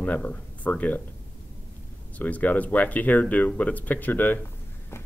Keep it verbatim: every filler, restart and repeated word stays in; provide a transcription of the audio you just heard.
Never forget. So he's got his wacky hairdo, but it's picture day.